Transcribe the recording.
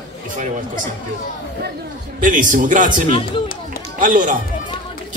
Di fare qualcosa in più. Benissimo, grazie mille. Allora,